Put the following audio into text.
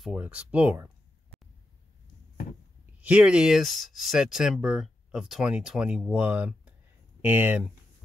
Ford Explorer. Here it is, September of 2021, and